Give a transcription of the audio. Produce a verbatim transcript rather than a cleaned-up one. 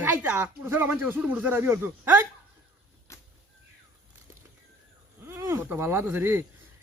খাইতা। মুড়ো সেটা মানছে, সুড় মুড়ো সেটা বিয়ে হতো। এই। কত ভালো লাগতেছে রে।